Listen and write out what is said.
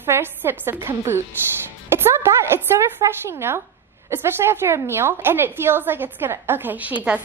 First sips of kombucha. It's not bad. It's so refreshing, no? Especially after a meal. And it feels like it's gonna, okay, she does.